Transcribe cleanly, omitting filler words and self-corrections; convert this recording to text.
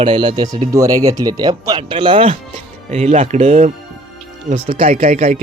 पडायला त्यासाठी दोऱ्या घेतल्या त्या पाटाला आणि लाकडं मस्त काय काय काय.